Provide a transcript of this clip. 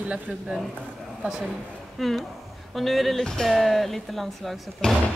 Gillar klubben, passar in. Mm. Och nu är det lite landslagsuppehåll.